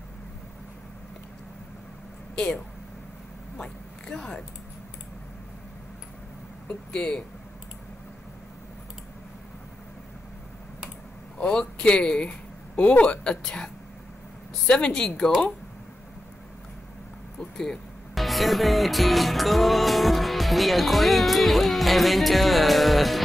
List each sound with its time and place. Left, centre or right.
2.3 s speech: centre
3.5 s cat: centre
6.7 s speech: centre
11.3 s speech: centre
14.7 s speech: centre
17.4 s speech: centre